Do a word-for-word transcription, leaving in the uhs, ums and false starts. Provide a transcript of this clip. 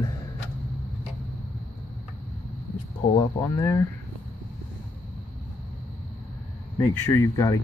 Just pull up on there. Make sure you've got a